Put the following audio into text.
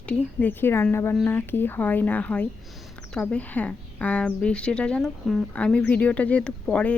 দেখি রান্নাবান্না কি হয় না হয়। তবে হ্যাঁ, বৃষ্টিটা যেন আমি ভিডিওটা যেহেতু পরে।